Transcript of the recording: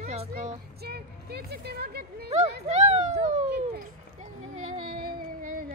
Чоко. Че птиците могат да излезат от дупките.